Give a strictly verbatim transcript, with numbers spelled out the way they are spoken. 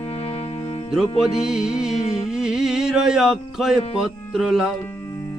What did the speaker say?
দ্রৌপদীর অক্ষয় পত্র লাভ।